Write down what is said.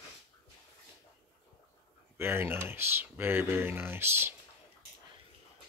Very nice. Very, very nice.